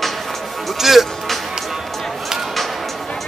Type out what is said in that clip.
Luti.